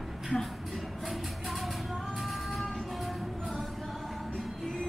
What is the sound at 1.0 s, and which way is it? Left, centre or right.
Music, centre.